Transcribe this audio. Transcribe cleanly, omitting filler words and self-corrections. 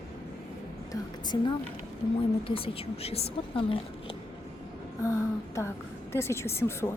Так, ціна, по-моєму, 1600 на них. Так, 1700.